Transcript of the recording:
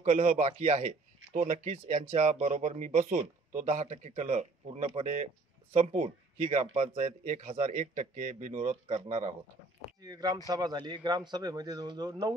कलह बाकी आहे तो नक्कीच यांच्या बरोबर मी बसून तो 10% कलह पूर्णपणे संपून ही ग्रामपंचायत 1001% बिनविरोध करणार आहोत. ग्रामसभा झाली. ग्रामसभेमध्ये जवळजवळ 9.